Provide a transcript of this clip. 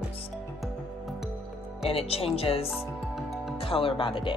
And it changes color by the day.